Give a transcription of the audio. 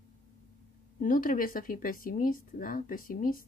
Nu trebuie să fii pesimist, da? Pesimist.